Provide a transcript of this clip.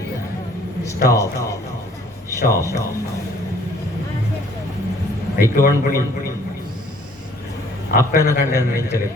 Stop shop hike ಪುಣಿ ಅಪ್ಪನ ಕಂಡೆ ಅಂದ್ರೆ ಇಂಚಲೆ.